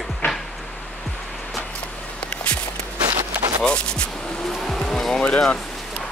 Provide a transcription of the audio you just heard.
Well, only one way down.